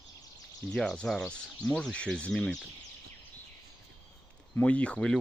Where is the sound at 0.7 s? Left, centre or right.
Centre.